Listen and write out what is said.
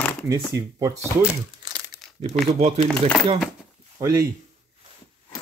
nesse porta-estojo. Depois eu boto eles aqui, ó. Olha aí.